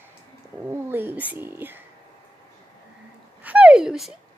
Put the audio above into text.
Lucy. Hi, Lucy.